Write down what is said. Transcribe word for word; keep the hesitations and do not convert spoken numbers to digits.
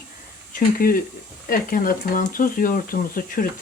Çünkü erken atılan tuz yoğurtumuzu çürütür.